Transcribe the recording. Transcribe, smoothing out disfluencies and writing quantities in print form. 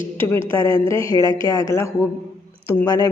ಎಷ್ಟು ಬಿಡ್ತಾರೆ ಅಂದರೆ ಹೇಳೋಕ್ಕೆ ಆಗಲ್ಲ. ಹೂ ತುಂಬಾ.